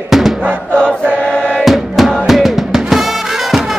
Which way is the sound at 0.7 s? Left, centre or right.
Centre.